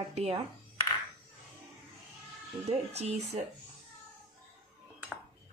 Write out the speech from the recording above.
Cut ചെയ്യാം. ഇത് cheese.